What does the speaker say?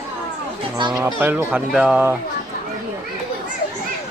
어, 아빠 일로 간다.